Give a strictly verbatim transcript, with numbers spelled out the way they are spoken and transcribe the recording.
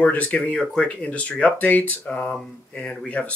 We're just giving you a quick industry update, um, and we have a